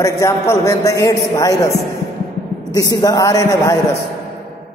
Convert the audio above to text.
For example, when the AIDS virus, this is the RNA virus.